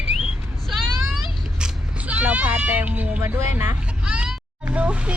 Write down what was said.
เราพาแตงโมมาด้วยนะ ดู